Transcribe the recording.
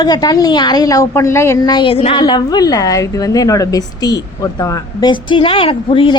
கேட்டாலும் நீ யாரையும் லவ் பண்ணல, என்ன எது? நான் லவ் இல்ல, இது வந்து என்னோட பெஸ்டி ஒருத்தவன். பெஸ்டினா எனக்கு புரியல.